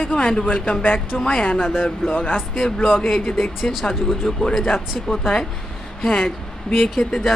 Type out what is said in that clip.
And welcome back to my another blog. আজকে ব্লগে এই যে দেখছেন সাজুগুজু করে যাচ্ছি কোথায়, হ্যাঁ বিয়ে খেতে।